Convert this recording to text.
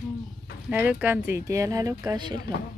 Lấy lúc con gì thì lấy lúc con xí lọ.